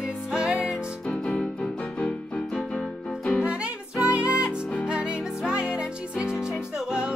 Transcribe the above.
Is heard. Her name is Riot, her name is Riot, and she's here to change the world.